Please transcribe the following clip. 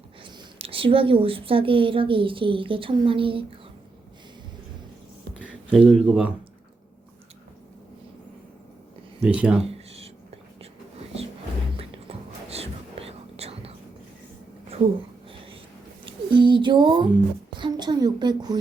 10억이 54개, 1억이 22개, 1000만이. 자, 이거 읽어봐. 몇이야? 10억, 100억, 1000억, 조 2조 3690.